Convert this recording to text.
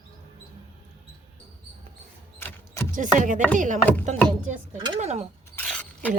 చూసారు కదండి, ఇలా మొత్తం దంచేసుకొని మనము ఇలా.